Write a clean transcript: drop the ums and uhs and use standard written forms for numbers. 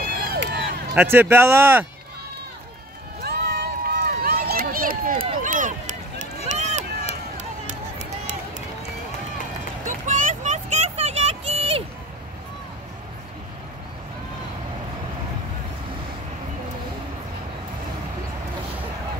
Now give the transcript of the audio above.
That's it, Bella. ¡Tú puedes más que eso, Jackie!